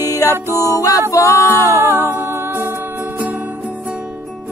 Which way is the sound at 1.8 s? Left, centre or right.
Right.